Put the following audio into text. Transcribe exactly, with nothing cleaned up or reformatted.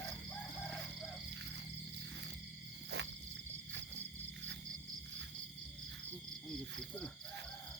Ang gusto ko.